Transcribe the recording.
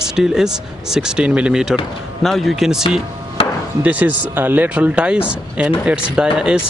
Steel is 16 millimeter. Now you can see this is lateral ties and its dia is